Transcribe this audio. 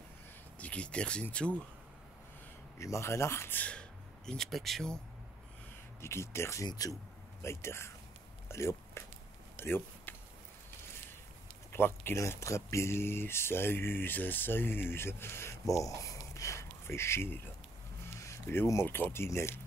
Die Gitter sind zu. Ich mache Nachtinspection. Die Gitter sind zu. Weiter. Allez hop. Allez hop. 3 km à pied, ça use, ça use. Bon, fait chier là. Il est où mon trottinette?